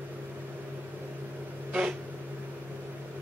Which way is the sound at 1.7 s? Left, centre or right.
Centre.